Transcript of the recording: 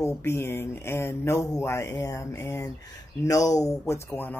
Being and know who I am and know what's going on.